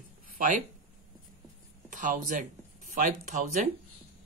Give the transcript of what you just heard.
5,000, 5,000।